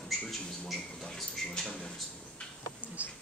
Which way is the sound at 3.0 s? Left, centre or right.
Right.